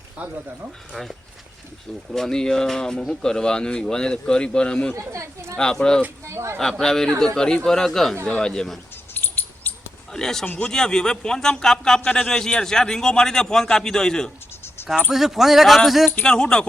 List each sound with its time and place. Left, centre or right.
0.2 s speech: right
0.9 s speech: centre
2.1 s speech: centre
4.9 s speech: right
5.5 s speech: centre
6.2 s speech: right
6.6 s speech: centre
9.1 s a sound: left
10.1 s speech: centre
10.4 s speech: left
10.7 s speech: centre
14.8 s a sound: left
15.1 s a man's voice: centre
16.2 s speech: centre